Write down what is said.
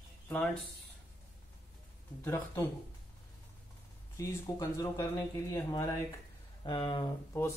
Plants, दरख्तों को, trees को कंजर्व करने के लिए हमारा एक।